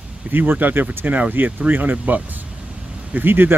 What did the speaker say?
If he worked out there for 10 hours, he had $300. If he did that